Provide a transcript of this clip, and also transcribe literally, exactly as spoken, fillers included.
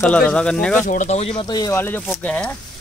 Colour था गन्ने का। छोड़ता हूँ जी मैं तो, ये वाले जो पोके हैं।